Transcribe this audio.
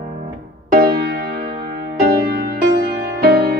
(no speech)